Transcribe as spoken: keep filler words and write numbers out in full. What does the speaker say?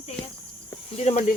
Hindi naman din.